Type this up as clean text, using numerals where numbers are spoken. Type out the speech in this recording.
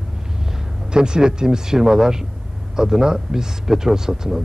Temsil ettiğimiz firmalar adına biz petrol satın alıyoruz.